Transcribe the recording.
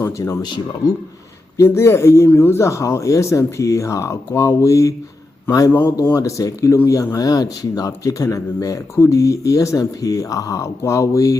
ဆောင်ခြင်းတော့မရှိပါဘူး။ပြင်သစ်ရဲ့အရင်မျိုးဆက်ဟောင်း ASMPA ဟာအကွာဝေးမိုင်ပေါင်း310ကီလိုမီတာ900ချီသာပစ်ခတ်နိုင်ပေမဲ့အခုဒီ ASMPAR ဟာအကွာဝေး